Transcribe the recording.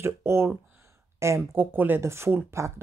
Di ol koko dɛn, di ful pak.